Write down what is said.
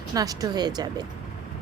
নষ্ট হয়ে যাবে।